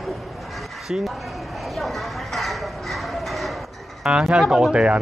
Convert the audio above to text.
新啊，遐高地啊。